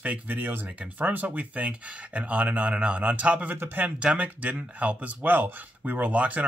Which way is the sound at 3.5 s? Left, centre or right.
Right.